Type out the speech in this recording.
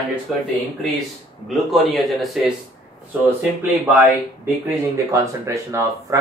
And it's going to increase gluconeogenesis. So simply by decreasing the concentration of